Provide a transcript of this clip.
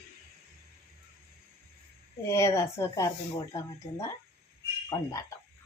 ഏത് അസുഖക്കാർക്കും കൂട്ടാൻ പറ്റുന്ന കൊണ്ടാട്ടം.